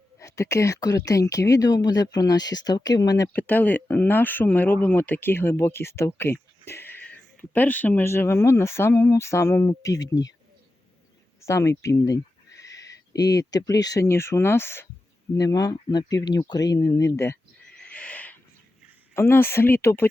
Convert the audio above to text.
Таке коротеньке відео буде про наші ставки. В мене питали, на що ми робимо такі глибокі ставки. По-перше, ми живемо на самому-самому півдні. Самий південь. І тепліше, ніж у нас, нема на півдні України ніде. У нас літо.